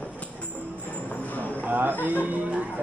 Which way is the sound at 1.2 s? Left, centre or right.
Left.